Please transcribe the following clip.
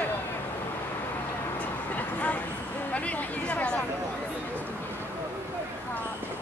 Ma lui.